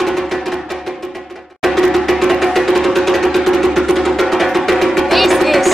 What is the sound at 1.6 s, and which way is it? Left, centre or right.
Music, centre.